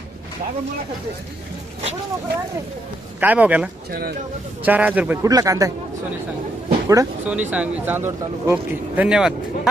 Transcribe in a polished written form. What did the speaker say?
काय भाव गेला? 4000 रुपये. कुठला कांदा आहे? सोनी सांगवी. कुठं? सोनी सांगवी, चांदवड तालुका. ओके, धन्यवाद.